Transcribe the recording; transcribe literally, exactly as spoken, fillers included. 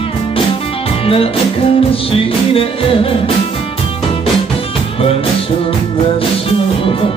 な悲しいね。場所場所。